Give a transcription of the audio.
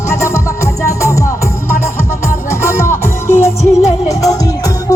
খাজা বাবা খাজা বাবা মারহাবা মারহাবা দিয়েছিলেন নবী।